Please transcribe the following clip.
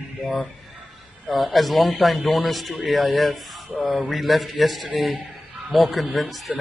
And as long-time donors to AIF, we left yesterday more convinced than